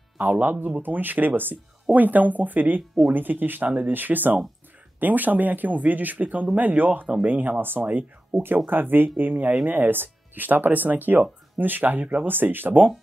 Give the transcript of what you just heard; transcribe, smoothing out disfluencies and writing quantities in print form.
ao lado do botão inscreva-se, ou então conferir o link que está na descrição. Temos também aqui um vídeo explicando melhor também em relação aí o que é o KVMAMS, que está aparecendo aqui, ó, nos cards para vocês, tá bom?